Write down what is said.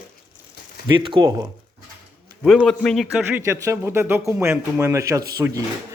Від кого? Ви от мені кажіть, а це буде документ у мене зараз в суді.